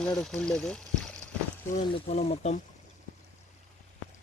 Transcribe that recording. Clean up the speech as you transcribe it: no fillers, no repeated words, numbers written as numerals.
చూడలేదు. చూడండి పొలం మొత్తం.